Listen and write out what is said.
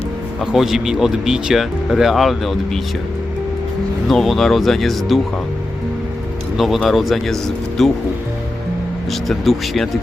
A chodzi mi o odbicie, realne odbicie. Nowonarodzenie z ducha. Nowonarodzenie w duchu. Że ten Duch Święty,